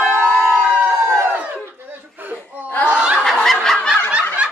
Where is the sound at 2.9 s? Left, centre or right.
Centre.